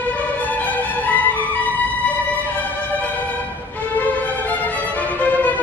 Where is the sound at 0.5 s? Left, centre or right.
Left.